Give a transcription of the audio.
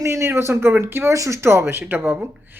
নিয়ে নির্বাচন করবেন, কিভাবে সুষ্ঠু হবে সেটা ভাবুন।